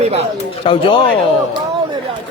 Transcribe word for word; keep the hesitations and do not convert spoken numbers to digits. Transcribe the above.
ပေးပါ ကြောက်ကြော ကောင်းတယ်ဗျ။